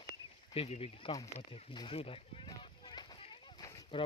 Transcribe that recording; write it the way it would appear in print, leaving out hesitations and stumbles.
ભેગી ભેગી કામ પતે, બીજું શું થાય? બરાબર.